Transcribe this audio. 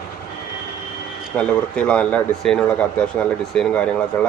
നല്ല വൃത്തിയുള്ള നല്ല ഡിസൈനുള്ള അത്യാവശ്യം നല്ല ഡിസൈനും കാര്യങ്ങളൊക്കെ ഉള്ള.